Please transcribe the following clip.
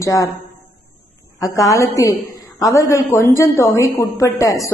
என்றார். அக்காலத்தில் அவர்கள் கொஞ்சம் தொகைக்குட்பட்ட.